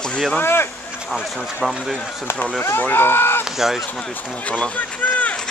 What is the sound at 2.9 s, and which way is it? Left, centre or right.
Speech, left.